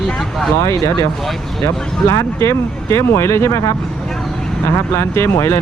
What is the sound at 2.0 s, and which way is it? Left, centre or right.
Speech, left.